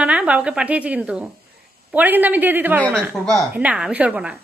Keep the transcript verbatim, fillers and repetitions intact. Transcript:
না, বাবাকে পাঠিয়েছি কিন্তু পরে কিন্তু আমি দিয়ে দিতে পারবো না। সরবা? না, আমি সরবো না।